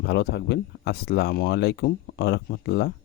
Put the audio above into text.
ভালো থাকবেন। আসসালামু আলাইকুম আ রহমতুল্লাহ।